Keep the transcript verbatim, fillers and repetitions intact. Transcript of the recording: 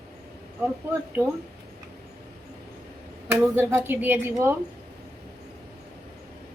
অল্প একটু হলুদের ফাঁকি দিয়ে দিব।